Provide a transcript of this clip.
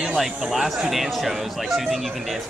Like the last two dance shows, like So You Think You Can Dance.